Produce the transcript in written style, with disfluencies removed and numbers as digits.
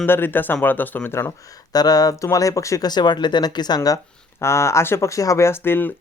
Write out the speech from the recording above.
सुंदररित्या सांभाळत असतो मित्रांनो. तर तुम्हाला हे पक्षी कसे वाटले ते नक्की सांगा. असे पक्षी हवे असतील.